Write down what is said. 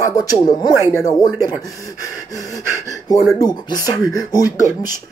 I go through no mind, you know, one of them. Wanna do? You sorry? Oh God,